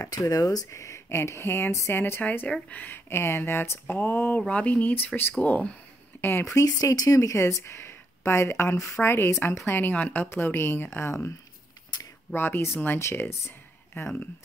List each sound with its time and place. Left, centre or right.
0.0 s speech: left
0.7 s speech: left
2.4 s speech: centre
4.5 s speech: centre
6.4 s speech: left
12.4 s speech: left